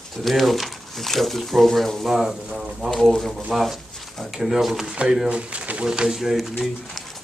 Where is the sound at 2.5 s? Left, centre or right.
Right.